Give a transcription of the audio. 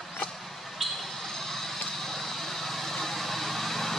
(no speech)